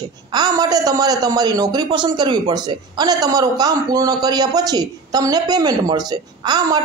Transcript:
આ માટે તમારે તમારી નોકરી પસંદ કરવી પડશે અને તમારું કામ પૂર્ણ કર્યા પછી તમને પેમેન્ટ મળશે. આ માટે.